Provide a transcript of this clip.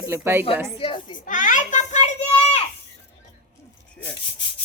એટલે ભાઈ. ભાઈ, પકડજે. છે.